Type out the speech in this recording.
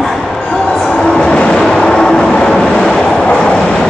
評価し。